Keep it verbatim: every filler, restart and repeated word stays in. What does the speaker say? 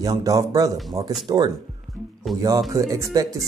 Young Dolph brother, Marcus Thornton, who y'all could expect to